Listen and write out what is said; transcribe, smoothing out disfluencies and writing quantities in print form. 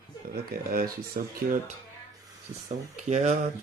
Look at her, she's so cute. She's so cute.